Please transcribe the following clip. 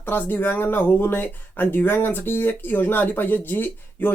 त्रास दिव्यांगांना होऊ नये आणि दिव्यांगांसाठी एक योजना आली पाहिजे जी.